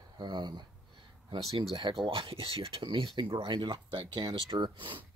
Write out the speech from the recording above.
And it seems a heck of a lot easier to me than grinding off that canister.